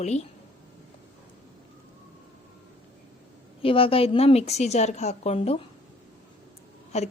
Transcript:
ಇವಾಗ ಇದನ್ನ ಮಿಕ್ಸಿ ಜಾರ್ಗೆ ಹಾಕ್ಕೊಂಡು ಅದಕ್ಕೆ.